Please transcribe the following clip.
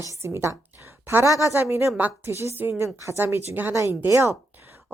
맛있습니다. 바라가자미는 막 드실 수 있는 가자미 중에 하나인데요.